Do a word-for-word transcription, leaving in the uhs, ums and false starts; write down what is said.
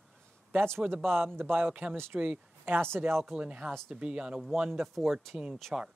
That's where the, the biochemistry acid alkaline has to be on a one to fourteen chart.